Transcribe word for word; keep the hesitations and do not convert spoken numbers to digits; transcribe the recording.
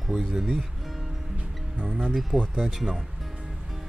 Coisa ali. Não é nada importante não.